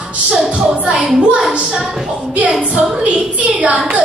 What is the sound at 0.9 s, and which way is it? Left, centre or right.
A woman's voice, right.